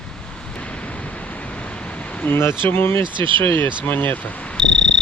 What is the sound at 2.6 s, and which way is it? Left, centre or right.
Speech, left.